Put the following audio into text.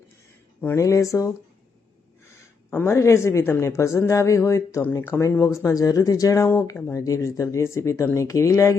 વણી લેશું. અમારી રેસીપી તમને પસંદ આવી હોય તો અમને કમેન્ટ બોક્સમાં જરૂરથી જણાવો કે અમારી રેસીપી તમને કેવી લાગી.